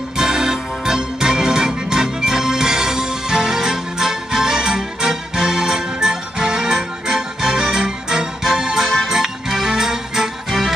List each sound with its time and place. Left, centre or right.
0.2 s music: centre